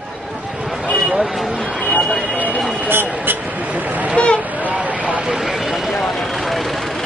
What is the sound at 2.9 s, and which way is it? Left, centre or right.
Vehicle, right.